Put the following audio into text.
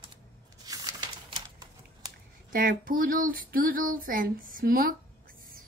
There are poodles, doodles, and smokes.